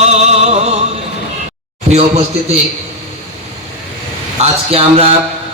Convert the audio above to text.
প্রিয় উপস্থিতি, আজকে আমরা